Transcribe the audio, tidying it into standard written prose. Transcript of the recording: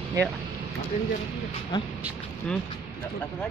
Yuk. Matiin. Hah?